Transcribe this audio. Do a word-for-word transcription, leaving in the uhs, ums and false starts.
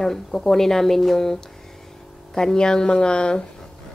Kukunin namin yung kanyang mga.